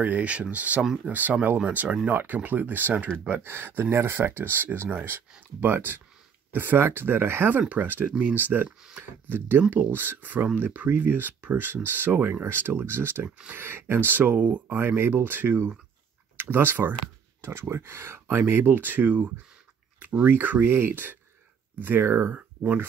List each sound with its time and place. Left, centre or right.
0.0 s speech: right
3.3 s speech: right
14.8 s speech: right
22.0 s speech: right
22.3 s speech: right